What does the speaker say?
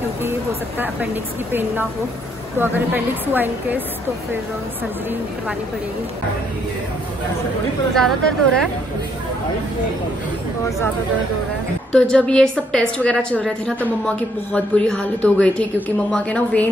क्योंकि हो सकता है अपेंडिक्स की पेन ना हो, तो अगर अपेंडिक्स हुआ इन केस तो फिर सर्जरी करवानी पड़ेगी। ज़्यादा दर्द हो रहा है, बहुत ज़्यादा दर्द हो रहा है। तो जब ये सब टेस्ट वगैरह चल रहे थे ना, तो मम्मा की बहुत बुरी हालत हो गई थी, क्योंकि मम्मा के ना वेन